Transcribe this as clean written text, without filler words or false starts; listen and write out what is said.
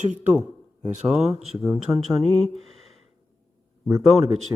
7도에서 지금 천천히 물방울이